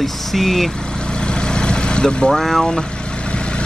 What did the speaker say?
See the brown.